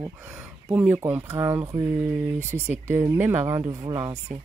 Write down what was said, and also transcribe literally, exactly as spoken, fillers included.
Pour mieux comprendre ce secteur, même avant de vous lancer.